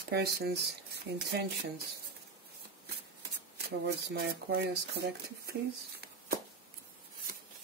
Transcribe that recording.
Person's intentions towards my Aquarius collective, please.